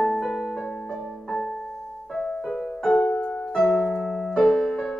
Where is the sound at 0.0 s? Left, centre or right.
Centre.